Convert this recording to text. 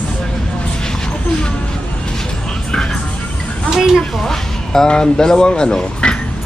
Okay na po. Dalawang ano,